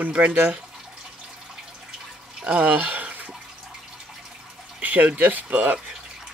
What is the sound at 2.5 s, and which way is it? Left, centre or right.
Speech, right.